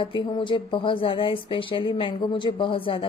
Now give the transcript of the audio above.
हूँ। मुझे बहुत ज़्यादा, स्पेशली मैंगो मुझे बहुत ज़्यादा।